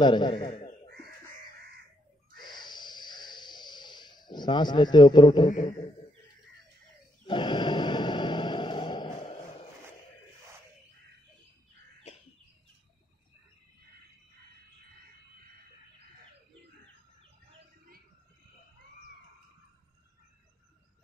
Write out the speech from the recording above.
रहे। सांस लेते ऊपर उठे।